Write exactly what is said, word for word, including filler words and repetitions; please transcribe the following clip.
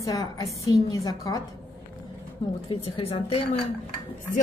Осенний закат. Ну вот видите, хризантемы.